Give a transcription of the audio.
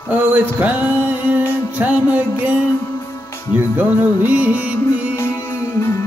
Oh, it's crying time again. You're gonna leave me.